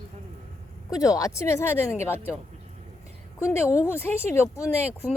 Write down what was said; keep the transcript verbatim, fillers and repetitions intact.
그죠? 아침에 사야 되는 게 맞죠? 근데 오후 세 시 몇 분에 구매